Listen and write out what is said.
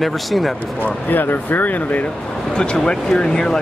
Never seen that before. Yeah, they're very innovative. You put your wet gear in here like